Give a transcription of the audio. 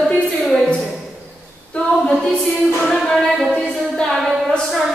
ગતિશીલ હોય છે. તો ગતિશીલ કોના કારણે ગતિશીલતા આવે? પ્રસરણ.